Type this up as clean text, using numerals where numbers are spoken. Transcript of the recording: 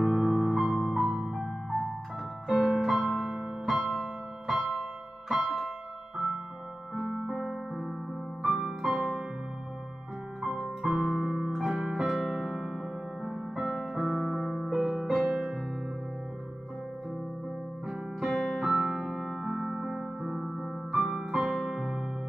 (no speech)